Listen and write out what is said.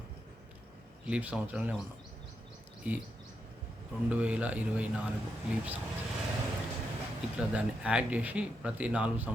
Leap సంవత్సరంలో ఉన్నాం. ఈ 2024 లీప్ సంవత్సరం. ఇట్లా దాన్ని యాడ్ చేసి ప్రతి 4 సంవత్సరాలు.